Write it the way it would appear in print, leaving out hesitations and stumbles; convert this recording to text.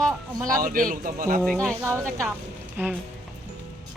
เอามารับ อ๋อเดี๋ยว เด็ก ลุงต้องมารับเด็ก ใช่เราจะกลับ อ่า